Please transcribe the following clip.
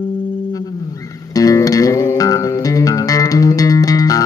(no speech)